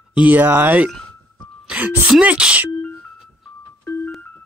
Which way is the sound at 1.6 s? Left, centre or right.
Right.